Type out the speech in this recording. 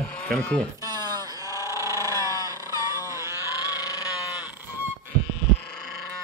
Kind of cool.